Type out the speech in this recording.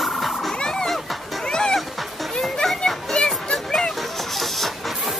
Non, non, une dernière pièce, s'il te plaît.